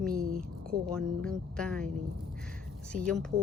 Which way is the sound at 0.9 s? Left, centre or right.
Centre.